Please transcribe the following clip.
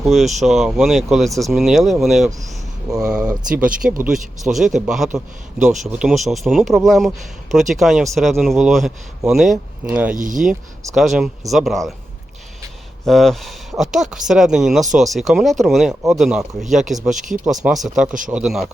Рахую, що вони, коли це змінили, ці бачки будуть служити багато довше, бо тому що основну проблему протікання всередину вологи, вони її, скажімо, забрали. А так, всередині насос і акумулятор вони одинакові. Якість бачків, пластмаси також одинакова.